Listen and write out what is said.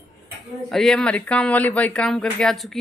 और ये हमारी काम वाली बाई काम करके आ चुकी।